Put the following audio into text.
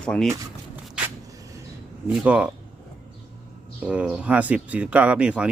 ฝั่งนี้ นี่ก็50 49ครับนี่ฝั่งนี้